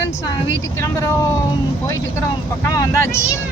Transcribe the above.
Friends, நாங்கள் வீட்டுக்கு கிளம்புறோம், போயிட்டு இருக்கிறோம். பக்கமாக வந்தாச்சு.